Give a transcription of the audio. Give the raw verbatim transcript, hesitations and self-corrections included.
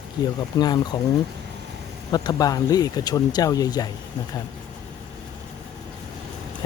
เกี่ยวกับงานของ รัฐบาลหรือเอกชนเจ้าใหญ่ ๆ นะครับ